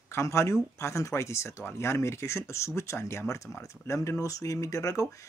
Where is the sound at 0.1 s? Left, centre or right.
Left.